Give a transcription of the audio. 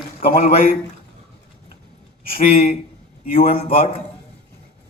Kamalbhai, Shri UM Bhatt.